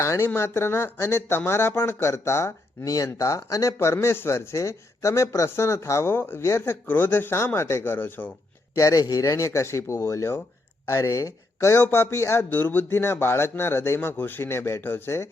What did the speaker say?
પ્રાણી માત્રના અને તમારા પણ કર્તા, નિયંતા અને પરમેશ્વર છે. તમે પ્રસન્ન થાવો, વ્યર્થ ક્રોધ શા માટે કરો છો? ત્યારે હિરણ્યકશિપુ બોલ્યો, અરે, કયો પાપી આ દુર્બુદ્ધિના બાળકના હૃદયમાં ઘૂસીને બેઠો છે?